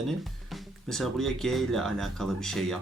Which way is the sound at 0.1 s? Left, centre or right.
Centre.